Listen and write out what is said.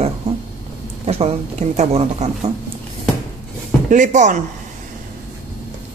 Έχω. Τέλος πάντων, και μετά μπορώ να το κάνω αυτό. Λοιπόν.